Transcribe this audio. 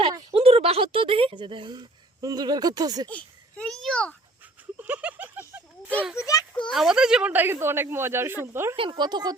উন্দুর বাহত দেখি, এই যে দেখেন উন্দুর বের করতেছে। আমাদের জীবনটা কিন্তু অনেক মজার, সুন্দর। কত কত।